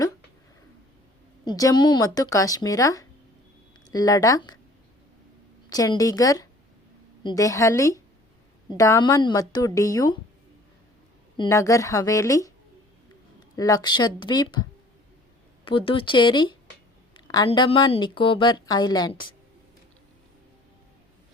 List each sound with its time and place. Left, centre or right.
1.5 s speech: centre
5.6 s speech: centre
11.3 s speech: centre
13.6 s speech: centre